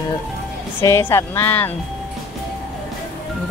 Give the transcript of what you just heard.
40蚊。